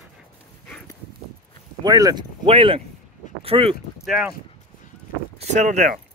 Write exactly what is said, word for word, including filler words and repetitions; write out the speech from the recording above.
Waylon, Waylon, crew, down. Settle down.